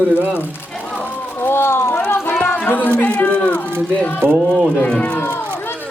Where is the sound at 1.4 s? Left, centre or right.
Left.